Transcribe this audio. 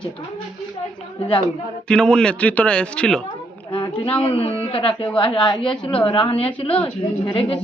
তো যাও। তৃণমূল নেতৃত্বরা এসছিল? হ্যাঁ, তৃণমূল নেতারা কেউ ইয়েছিল, রাহা নিয়েছিল, হেরে গেছে।